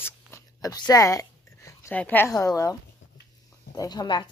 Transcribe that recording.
Upset, so I pet her a little. Then come back.